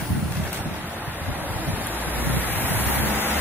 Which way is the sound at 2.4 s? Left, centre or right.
Right.